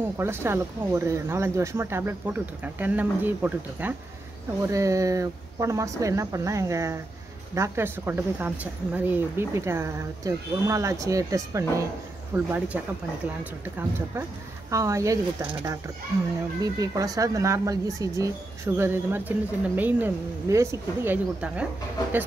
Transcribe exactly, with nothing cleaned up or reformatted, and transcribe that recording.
கொலஸ்ட்ராலுக்கும் ஒரு நாலஞ்சு வருஷமாக டேப்லெட் போட்டுட்ருக்கேன். டென் எம்ஜி போட்டுட்ருக்கேன். ஒரு போன மாதத்துல என்ன பண்ணேன், எங்கள் டாக்டர்ஸ் கொண்டு போய் காமிச்சேன். இந்த மாதிரி பிபி டே ரொம்ப நாள் ஆச்சு, டெஸ்ட் பண்ணி full body checkup பண்ணிக்கலான்னு சொல்லிட்டு காமிச்சப்ப எழுதி கொடுத்தாங்க doctor. BP, cholesterol, இந்த normal ECG, sugar, இது மாதிரி சின்ன சின்ன மெயின் பேசிக் இது எழுதி கொடுத்தாங்க. டெஸ்ட்.